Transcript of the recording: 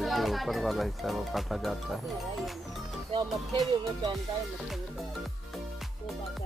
जो ऊपर वाला हिस्सा वो काटा जाता है।